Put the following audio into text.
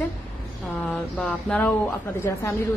বা আপনারাও আপনাদের যারা ফ্যামিলি।